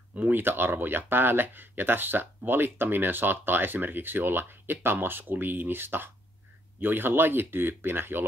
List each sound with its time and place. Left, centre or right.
0.1 s speech: right